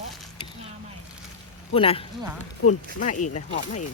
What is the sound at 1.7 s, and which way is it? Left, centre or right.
Speech, centre.